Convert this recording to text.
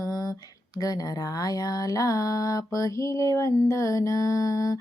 गणरायाला पहिले वंदन.